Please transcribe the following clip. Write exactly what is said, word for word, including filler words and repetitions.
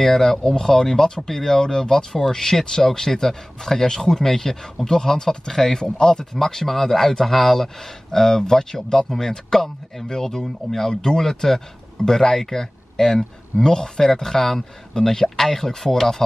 Om gewoon in wat voor periode, wat voor shit ze ook zitten, of het gaat juist goed met je, om toch handvatten te geven, om altijd het maximale eruit te halen uh, wat je op dat moment kan en wil doen om jouw doelen te bereiken en nog verder te gaan dan dat je eigenlijk vooraf had.